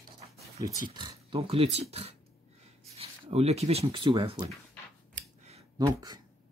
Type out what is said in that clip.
Le titre. Donc le titre ولا كيفاش مكتوب، عفوا. Donc.